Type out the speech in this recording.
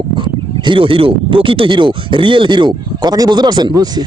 Hero hero, প্রকৃত hero, real hero. কথা কি বুঝতে পারছেন? বুঝছি।